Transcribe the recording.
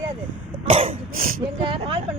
எங்க பால் பண்ண.